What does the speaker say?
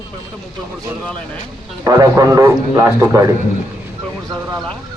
11 last కాడి. 33 చదరాల.